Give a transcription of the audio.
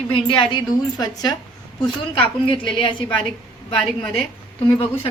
भेंडी आधी धुवून स्वच्छ पुसून कापून घेतलेली अशी बारीक बारीकमध्ये तुम्ही बघू शकता.